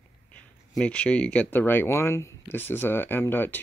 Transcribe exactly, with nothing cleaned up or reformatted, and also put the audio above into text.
Make sure you get the right one. This is a M dot two.